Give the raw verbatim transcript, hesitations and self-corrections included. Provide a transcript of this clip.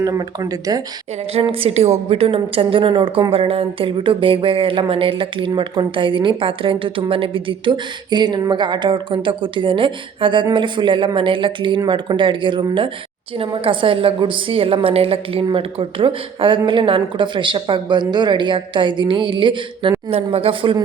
ಮಾಡ್ಕೊಂಡಿದ್ದೆ. Electronic city ಹೋಗ್ಬಿಟ್ಟು ನಮ್ಮ ಚಂದುನ ನೋಡ್ಕೊಂಬರೋಣ ಅಂತ ಹೇಳ್ಬಿಟ್ಟು ಬೇಗ ಬೇಗ ಎಲ್ಲ ಮನೆಯೆಲ್ಲ ಕ್ಲೀನ್ ಮಾಡ್ಕೊತಾ ಇದ್ದೀನಿ. ಪಾತ್ರೆ ಅಂತೂ ತುಂಬಾ ಬಿದ್ದಿತ್ತು. ಇಲ್ಲಿ ನನ್ನ ಮಗ ಆಟ ಆಡ್ಕೊತ ಕೂತಿದ್ದಾನೆ. ಅದಾದಮೇಲೆ ಫುಲ್ ಎಲ್ಲ ಮನೆಯೆಲ್ಲ ಕ್ಲೀನ್ ಮಾಡ್ಕೊಂಡೆ. ಅಡುಗೆ ರೂಮ್ನ ಚಿನ್ನಮ್ಮ ಕಸ ಎಲ್ಲ ಗುಡಿಸಿ ಎಲ್ಲ ಮನೆಯೆಲ್ಲ ಕ್ಲೀನ್ ಮಾಡಿಕೊಟ್ರು. ಅದಾದಮೇಲೆ ನಾನು ಕೂಡ ಫ್ರೆಶ್ ಅಪ್ ಆಗಿ ಬಂದು ರೆಡಿ ಆಗ್ತಾ ಇದ್ದೀನಿ. ಇಲ್ಲಿ ನನ್ನ ನನ್ನ ಮಗ ಫುಲ್.